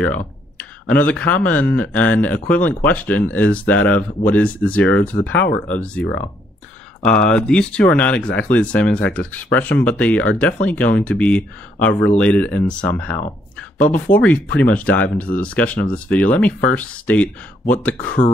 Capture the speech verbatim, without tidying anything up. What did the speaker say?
Another common and equivalent question is that of what is zero to the power of zero? Uh, these two are not exactly the same exact expression, but they are definitely going to be uh, related in somehow. But before we pretty much dive into the discussion of this video, let me first state what the correct